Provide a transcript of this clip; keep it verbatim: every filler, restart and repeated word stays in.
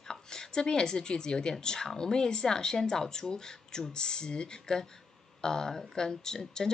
好，这边也是句子有点长，我们也是想先找出主词跟呃跟真真。